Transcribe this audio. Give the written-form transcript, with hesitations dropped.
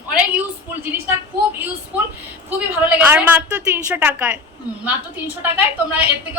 অনেক ইউজফুল জিনিসটা, খুব ইউজফুল, খুবই ভালো লেগেছে। আর মাত্র 300 টাকায়। মাত্র 300 টাকায় তোমরা এর থেকে।